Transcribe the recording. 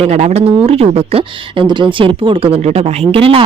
കട. അവിടെ 100 രൂപക്ക് എന്നിട്ട് ചെരുപ്പ് കൊടുക്കുന്നുണ്ട് കേട്ടോ. ഭയങ്കര.